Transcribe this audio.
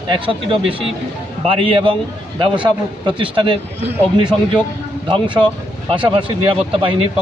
100টিরও বেশি বাড়ি এবং ব্যবসা প্রতিষ্ঠানের অগ্নিসংযোগ, ধ্বংস, পাশাপাশি নিরাপত্তা বাহিনীর।